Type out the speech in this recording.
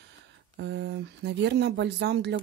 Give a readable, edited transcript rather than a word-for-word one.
Наверное, бальзам для